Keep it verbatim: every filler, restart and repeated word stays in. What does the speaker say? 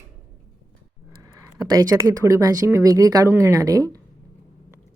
आता याच्यातली थोडी भाजी मी वेगळी काढून घेणार आहे.